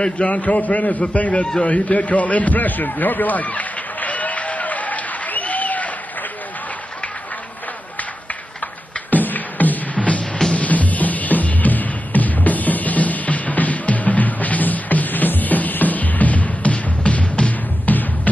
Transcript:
John Coltrane is the thing that he did called Impressions. We hope you like it.